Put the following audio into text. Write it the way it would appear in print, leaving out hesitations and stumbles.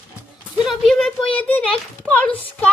Zrobimy pojedynek Polska.